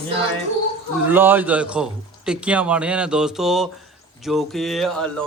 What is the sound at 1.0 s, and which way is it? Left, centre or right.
Speech, centre.